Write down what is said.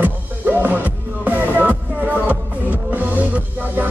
No sé cómo olvido que yo quiero contigo. Lo digo.